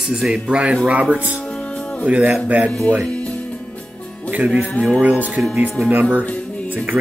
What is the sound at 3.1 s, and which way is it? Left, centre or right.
Music, left.